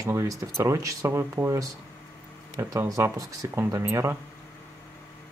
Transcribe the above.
Можно вывести второй часовой пояс. Это запуск секундомера.